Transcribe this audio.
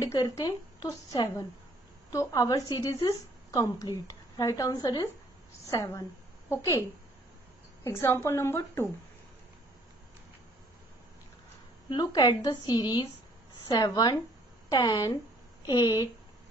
करते हैं तो 7, तो our series is complete. Right answer is 7. Okay, example number 2. Look at the series 7, 10, 8,